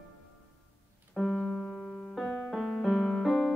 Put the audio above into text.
(no speech)